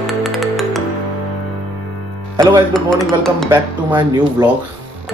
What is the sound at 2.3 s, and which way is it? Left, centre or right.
Speech, centre.